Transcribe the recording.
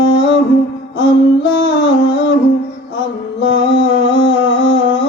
আল্লাহু আল্লাহ।